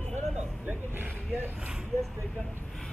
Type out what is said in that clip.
No. Like if he has taken.